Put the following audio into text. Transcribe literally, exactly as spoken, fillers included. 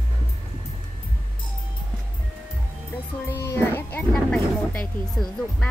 Đôi Suli ét ét năm bảy một này thì sử dụng.